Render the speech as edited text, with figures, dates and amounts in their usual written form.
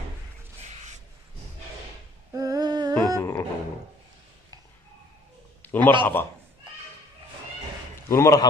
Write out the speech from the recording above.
قول مرحبا، قول مرحبا.